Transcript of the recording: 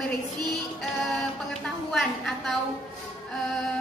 Berisi pengetahuan atau.